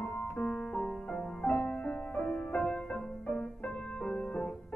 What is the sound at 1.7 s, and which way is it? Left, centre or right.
Music, left.